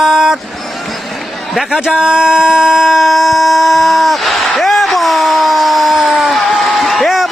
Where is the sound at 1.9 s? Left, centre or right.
Centre.